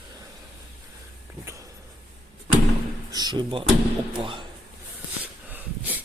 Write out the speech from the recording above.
Тут шиба. Опа.